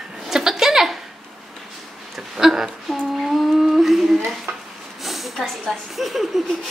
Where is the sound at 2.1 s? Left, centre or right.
Centre.